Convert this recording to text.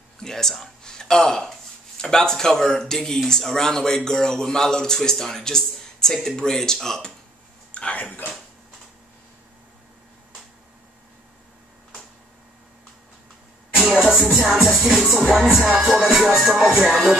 Yeah, it's on. About to cover Diggy's Around the Way Girl with my little twist on it. Just take the bridge up. All right, here we go. Yeah, but sometimes I still so one time for the girls from around the